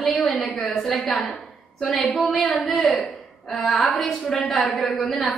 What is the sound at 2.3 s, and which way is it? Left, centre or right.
A woman's voice, centre.